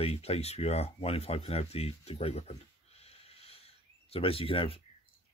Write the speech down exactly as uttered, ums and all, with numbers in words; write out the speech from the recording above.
The place you are, one in five can have the, the great weapon. So basically you can have